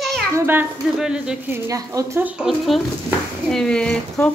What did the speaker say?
Dur ben size böyle dökeyim. Gel otur otur. Evet top.